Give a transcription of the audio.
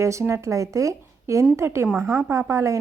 చేసినట్లయితే ఎంతటి మహాపాపాలైన.